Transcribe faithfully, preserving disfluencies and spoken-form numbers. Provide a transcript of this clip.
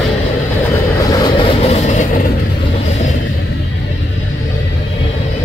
(no speech)